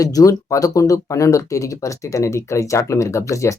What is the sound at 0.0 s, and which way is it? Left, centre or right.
Speech, left.